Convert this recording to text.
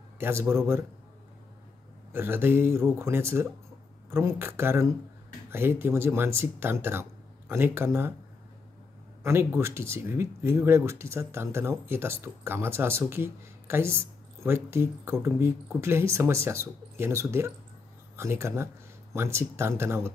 त्याचबरोबर हृदयरोग होण्याचं प्रमुख कारण आहे ते म्हणजे मानसिक ताणतणाव. अनेकांना अनेक गोष्टीचे विविध वेगवेगळ्या गोष्टीचा ताणतणाव येत असतो. कामाचा असो की काहीच वैयक्तिक, कौटुंबिक कुठल्याही समस्या असो, यानंसुद्धा अनेकांना मानसिक ताणतणाव होतो.